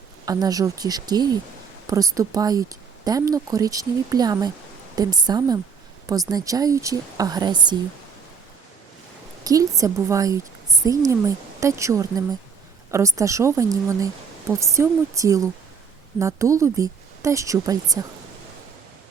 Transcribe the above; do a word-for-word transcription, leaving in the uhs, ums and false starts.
а на жовтій шкірі проступають темно-коричневі плями, тим самим позначаючи агресію. Кільця бувають синіми та чорними. Розташовані вони по всьому тілу, на тулубі та щупальцях.